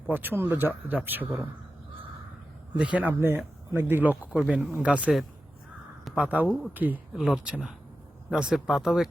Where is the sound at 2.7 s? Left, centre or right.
Centre.